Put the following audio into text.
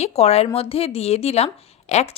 কড়াইয়ের মধ্যে দিয়ে দিলাম 1।